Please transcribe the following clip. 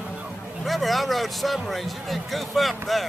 Remember, I rode submarines. You didn't goof up there.